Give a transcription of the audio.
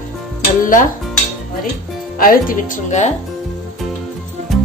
நல்லா மாதிரி அழுத்தி விட்டுருங்க.